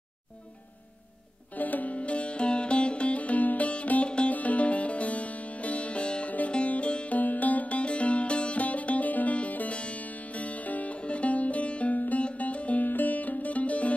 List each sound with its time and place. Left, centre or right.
1.5 s sitar: left
4.3 s music: left
7.2 s music: left
12.8 s music: left